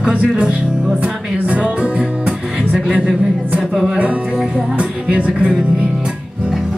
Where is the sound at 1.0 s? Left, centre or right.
Right.